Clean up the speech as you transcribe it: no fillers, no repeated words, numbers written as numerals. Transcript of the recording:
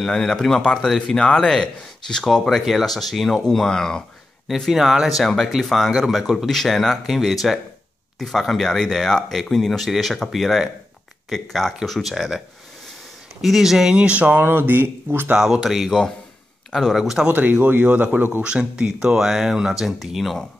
Nella prima parte del finale si scopre chi è l'assassino umano. Nel finale c'è un bel cliffhanger, un bel colpo di scena che invece ti fa cambiare idea e quindi non si riesce a capire che cacchio succede. I disegni sono di Gustavo Trigo. Allora, Gustavo Trigo, io da quello che ho sentito, è un argentino.